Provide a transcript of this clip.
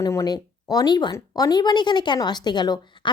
মনে মনে, অনির্বাণ অনির্বাণ এখানে কেন আসতে গেল?